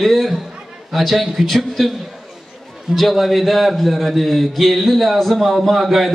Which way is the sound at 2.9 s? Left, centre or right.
Centre.